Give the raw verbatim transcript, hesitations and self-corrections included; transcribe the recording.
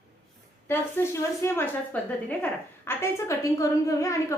टक्सचं शिवण सेम अशाच पद्धतीने करा. आता याचं कटिंग करून घेऊया आणि.